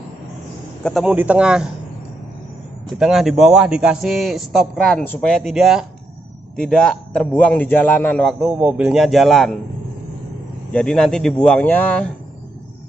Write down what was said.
Ketemu di tengah. Di tengah di bawah dikasih stop kran supaya tidak terbuang di jalanan waktu mobilnya jalan. Jadi nanti dibuangnya.